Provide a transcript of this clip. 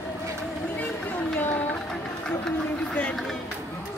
Nereye gidiyorsun ya? Köprünün güzelliği.